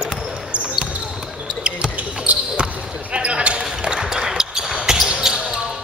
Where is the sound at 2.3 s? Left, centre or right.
Right.